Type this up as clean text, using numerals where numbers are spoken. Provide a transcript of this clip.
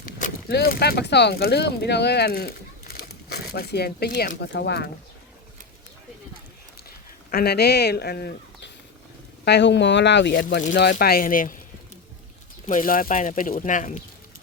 ລືມໄປປາກຊ່ອງກໍລືມພີ່ນ້ອງເອີຍ ອັນວ່າຊິໄປຢ້ຽມພໍ່ສະຫວ່າງ ອັນນັ້ນເດ້ ອັນໄປໂຮງໝໍລາວຫວຽດ ບ່ອນອີລອຍໄປຫັ້ນເດ້ ບ່ອນອີລອຍໄປນະ ໄປດູດນ້ຳ.